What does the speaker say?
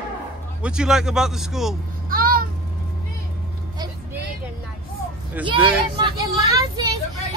What you like about the school? It's big and nice. It's big. And mine is.